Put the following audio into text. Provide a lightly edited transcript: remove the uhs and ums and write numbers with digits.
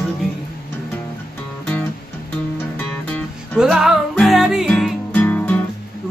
Well, I'm ready.